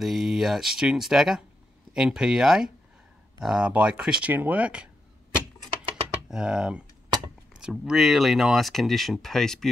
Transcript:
The Student's Dagger, NPA, by Christianwork. It's a really nice condition piece,